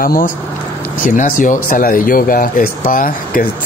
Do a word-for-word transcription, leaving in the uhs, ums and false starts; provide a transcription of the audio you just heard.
Gimnasio, sala de yoga, spa, que